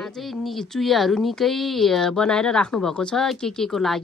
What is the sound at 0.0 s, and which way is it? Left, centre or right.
Speech, centre.